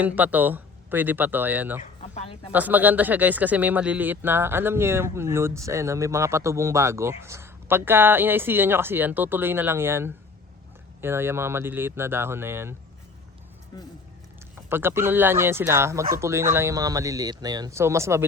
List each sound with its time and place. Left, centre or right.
0.0 s speech: centre
2.1 s speech: left
2.5 s speech: centre
13.7 s speech: centre
14.5 s speech: centre